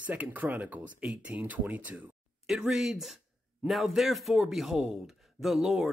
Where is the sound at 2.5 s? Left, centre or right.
Centre.